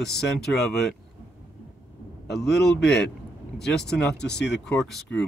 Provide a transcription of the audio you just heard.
The center of it a little bit, just enough to see the corkscrew.